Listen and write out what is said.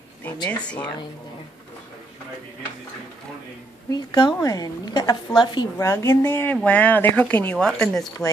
They miss you. Where you going? You got a fluffy rug in there? Wow, they're hooking you up in this place.